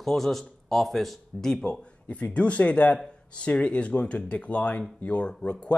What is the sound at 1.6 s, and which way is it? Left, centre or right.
Speech, left.